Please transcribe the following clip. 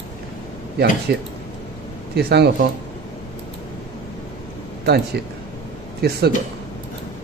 氧气，第三个风，氮气，第四个。